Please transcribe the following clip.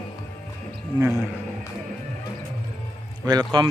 Nah. Welcome.